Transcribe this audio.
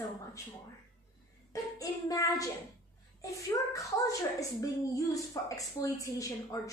So much more. But imagine if your culture is being used for exploitation or